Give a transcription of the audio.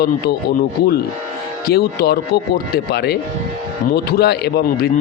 অত্যন্ত অনুকূল। কেউ তর্ক করতে পারে, মথুরা এবং।